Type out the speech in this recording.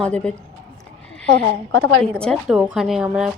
মহাদেবের ও হ্যাঁ, কথা পরে দিয়ে দেবো। পিকচার। তো ওখানে আমরা।